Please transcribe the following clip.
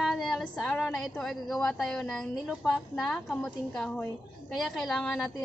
Channel. Sa araw na ito ay gagawa tayo ng nilupak na kamuting kahoy. Kaya kailangan natin